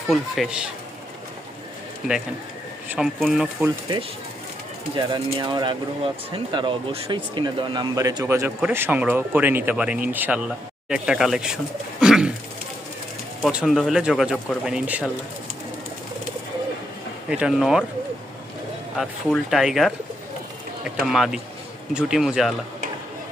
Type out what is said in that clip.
Full fresh, দেখেন সম্পূর্ণ full fresh. যারা নেওয়ার আগ্রহ আছেন তারা অবশ্যই স্ক্রিনে দেওয়া নাম্বারে যোগাযোগ করে সংগ্রহ করে নিতে পারেন ইনশাল্লাহ। একটা কালেকশন পছন্দ হলে যোগাযোগ করবেন ইনশাল্লাহ। এটা নর আর ফুল টাইগার একটা মাদি, ঝুটি মোজা আলা।